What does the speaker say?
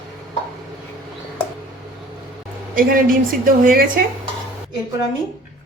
এখানে ডিম সিদ্ধ হয়ে গেছে। এরপর আমি